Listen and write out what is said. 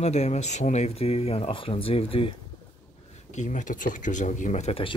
Dəyməz son evdir, yəni axırıncı evdir. Qiymət də çox gözəl qiymətə təklif.